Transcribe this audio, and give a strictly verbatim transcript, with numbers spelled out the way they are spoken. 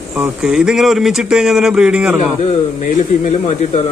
Okay, ഇതിങ്ങനെ ഒരുമിച്ചിട്ട് കഴിഞ്ഞാൽ തന്നെ ബ്രീഡിങ് ഇറങ്ങുമോ? അത് മെയിൽ ഫീമെയിൽ മാറ്റിയിട്ടാലാണ്.